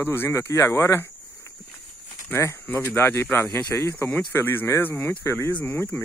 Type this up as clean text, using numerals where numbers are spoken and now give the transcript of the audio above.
Produzindo aqui agora, né? Novidade aí pra gente aí. Tô muito feliz mesmo, muito feliz, muito mesmo.